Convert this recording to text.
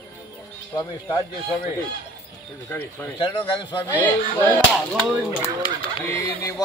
స్వామి start చేయి స్వామి. శరణం కానీ స్వామి.